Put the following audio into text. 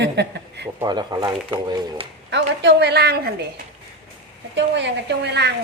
บ่พอแล้วข้างล่างจงไว้หยัง เอากระจงไว้ล่างหั่นเด้ กระจงไว้หยัง กระจงไว้ล่าง